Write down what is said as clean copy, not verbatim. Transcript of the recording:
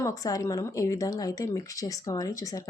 ఒకసారి మనం ఈ విధంగా అయితే మిక్స్ చేసుకోవాలి. చూసారు.